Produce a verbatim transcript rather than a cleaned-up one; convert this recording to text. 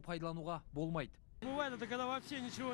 Пайдалануға болмайды. Бывает, это когда вообще ничего.